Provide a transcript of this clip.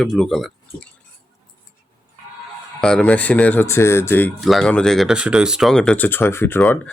Blue colour. আর মেশিনের হচ্ছে যেই লাগানো জায়গাটা সেটা স্ট্রং, এটা হচ্ছে 6 ফিট রড।